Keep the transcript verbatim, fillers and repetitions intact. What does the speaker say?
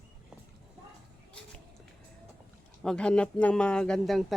Maghanap ng mga gandang.